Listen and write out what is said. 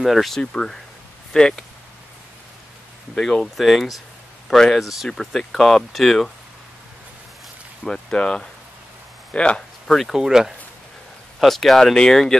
That are super thick, big old things. Probably has a super thick cob too. But yeah, it's pretty cool to husk out an ear and get